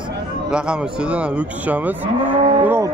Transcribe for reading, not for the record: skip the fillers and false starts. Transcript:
Raqami siz ana ho'kizchamiz 16.